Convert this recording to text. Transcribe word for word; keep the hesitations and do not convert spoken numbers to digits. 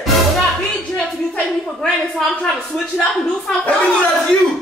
When I be gentle, you take me for granted, so I'm trying to switch it up and do something. Let me do that to you.